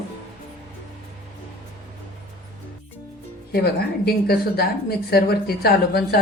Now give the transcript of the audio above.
हे बघा, डिंक सुद्धा मिक्सरवरती चालू बंद.